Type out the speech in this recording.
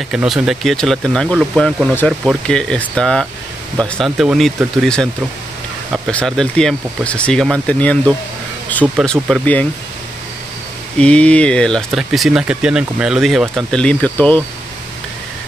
Que no son de aquí de Chalatenango lo puedan conocer, porque está bastante bonito el Turicentro. A pesar del tiempo, pues se sigue manteniendo súper, súper bien. Y las tres piscinas que tienen, como ya lo dije, bastante limpio todo.